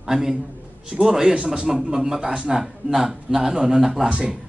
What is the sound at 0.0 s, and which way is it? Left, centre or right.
A man's voice, centre.